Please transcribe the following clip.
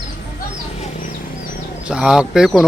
쫙 빼고.